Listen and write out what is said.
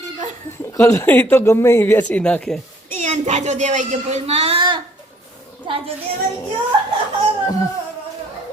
Colour એ તો ગમે એ વેચી નાખે. એ જાજો દેવાઈ ગયો ભૂલમાં, જાજો દેવાઈ ગયો.